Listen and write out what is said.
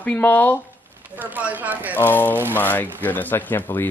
Mall? For Polly Pocket. Oh my goodness, I can't believe.